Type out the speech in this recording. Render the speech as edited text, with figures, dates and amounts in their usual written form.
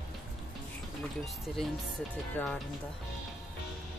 Şöyle göstereyim size tekrarında.